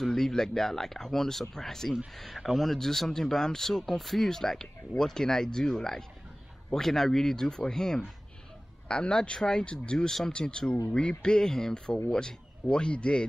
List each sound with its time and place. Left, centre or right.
0.0 s speech: centre